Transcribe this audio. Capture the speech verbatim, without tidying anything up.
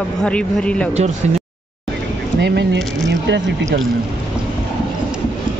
ଭରି ଭରି ଲାଗୁଛି। पिक्चर नहीं, मैं न्यूट्रास्यूटिकल में हूँ।